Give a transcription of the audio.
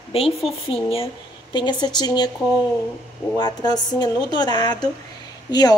Bem fofinha. Tem essa tirinha com a trancinha no dourado. E ó,